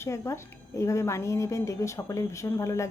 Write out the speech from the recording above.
একবার এইভাবে বানিয়ে নেবেন, দেখবেন সকলের ভীষণ ভালো লাগবে।